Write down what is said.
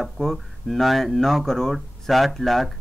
आपको 9 करोड़ 60 लाख।